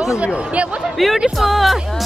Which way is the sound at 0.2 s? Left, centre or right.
Right.